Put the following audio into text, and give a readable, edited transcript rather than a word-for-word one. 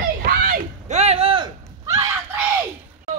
Hai! Hai, bă! Hai, Andrei!